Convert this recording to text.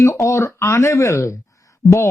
Or unable.